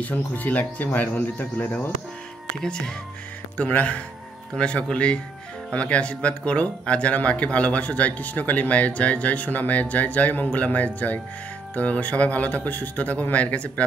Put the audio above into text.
ভীষণ খুশি লাগছে, মায়ের মন্দিরটা খুলে দেবো, ঠিক আছে? তোমরা তোমরা সকলেই আমাকে আশীর্বাদ করো। আর যারা মাকে ভালোবাসো, জয় কৃষ্ণকালী মায়ের জয়, জয় সোনা মায়ের জয়, জয় মঙ্গলা মায়ের জয়। তো সবাই ভালো থাকো, সুস্থ থাকো, মায়ের কাছে।